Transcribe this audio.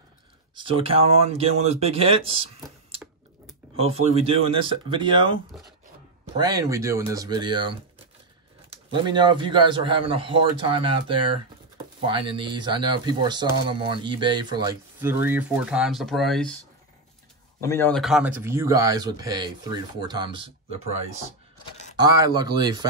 Still count on getting one of those big hits. Hopefully we do in this video. Praying we do in this video. Let me know if you guys are having a hard time out there finding these. I know people are selling them on eBay for like 3 or 4 times the price. Let me know in the comments if you guys would pay 3 to 4 times the price. I luckily found